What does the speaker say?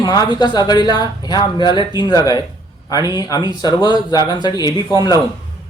महाविकास आघाडीला ह्या मिळाल्या 3 जागा आहेत आणि आम्ही सर्व जागांसाठी AB form लावून.